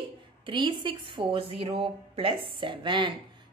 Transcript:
3640 plus 7.